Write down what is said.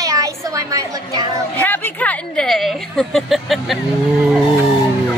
My eyes, so I might look down. Happy Cotton Day! Ooh.